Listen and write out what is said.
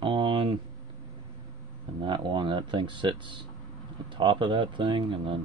On, and that one, that thing sits on top of that thing, and then